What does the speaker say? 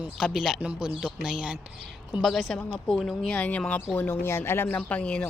Kabila ng bundok na yan. Kumbaga sa mga punong yan, yung mga punong yan, alam ng Panginoon.